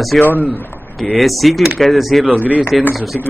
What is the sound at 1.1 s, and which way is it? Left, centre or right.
Speech, centre.